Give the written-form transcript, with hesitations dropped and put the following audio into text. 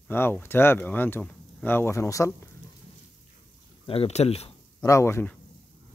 ها هو تابعوا، ها أنتم، ها هو فين وصل عقب تلف، راه هو فين.